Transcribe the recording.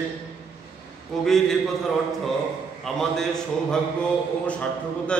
কবির এ কথার অর্থ, আমাদের সৌভাগ্য ও সার্থকতা।